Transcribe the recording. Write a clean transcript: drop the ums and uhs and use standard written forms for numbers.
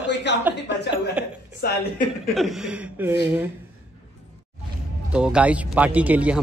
कोई काम नहीं बचा हुआ है साले। तो गाइस पार्टी के लिए हम।